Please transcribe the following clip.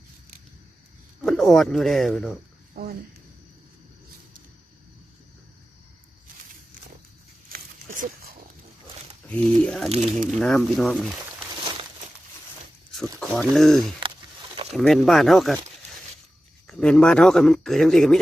มันอ่อนอยู่แน่พี่น้อง อ่อน สุดขอน พี่ อันนี้แห่งงามพี่น้องนี่ สุดขอนเลย แม่นบ้านเฮาก็มันเกิดจังซี่ก็มี